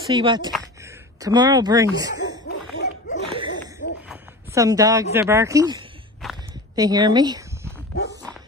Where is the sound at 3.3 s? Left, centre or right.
Centre.